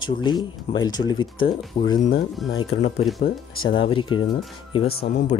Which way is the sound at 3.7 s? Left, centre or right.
Centre.